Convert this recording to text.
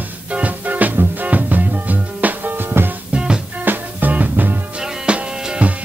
(no speech)